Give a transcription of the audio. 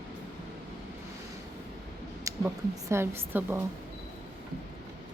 Bakın servis tabağı.